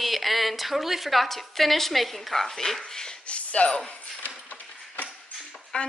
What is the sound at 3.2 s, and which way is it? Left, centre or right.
Speech, left.